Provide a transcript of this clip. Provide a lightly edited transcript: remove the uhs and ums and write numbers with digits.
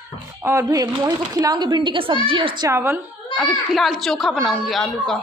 और मोही को खिलाऊंगी भिंडी का सब्जी और चावल। अभी फिलहाल चोखा बनाऊंगी आलू का।